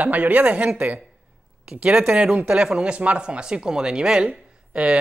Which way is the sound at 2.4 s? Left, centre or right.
Centre.